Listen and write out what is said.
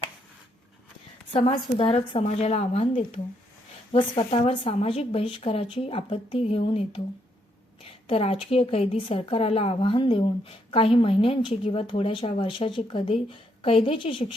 समाजसुधारक समाजाला आव्हान देतो व स्वतःवर सामाजिक बहिष्काराची आपत्ती घेऊन येतो, तर राजकीय कैदी सरकाराला आव्हान देऊन काही महिन्यांची किंवा थोड्याशा वर्षाची कैदेची शिक्षा.